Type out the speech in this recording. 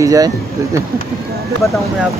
जाए। बताऊं मैं आपको।